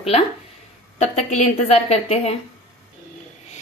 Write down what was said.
तब तक के लिए इंतजार करते हैं।